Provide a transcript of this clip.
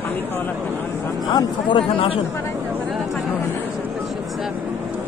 খান, খাবার এখানে আসেন।